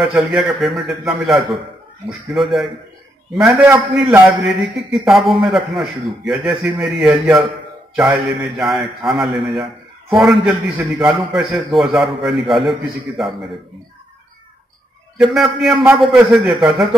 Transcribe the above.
चल गया कि पेमेंट इतना मिला है तो मुश्किल हो जाएगी। मैंने अपनी लाइब्रेरी की किताबों में रखना शुरू किया। जैसे ही मेरी अहलिया चाय लेने जाएं, खाना लेने जाएं, फौरन जल्दी से निकालूं पैसे, 2000 रुपए निकाले और किसी किताब में रख दिए। जब मैं अपनी अम्मा को पैसे देता था तो।